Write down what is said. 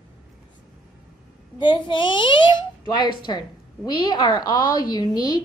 The same. Dwyer's turn. We are all unique.